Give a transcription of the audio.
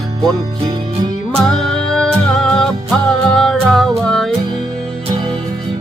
คนขี่ม้า พาราไว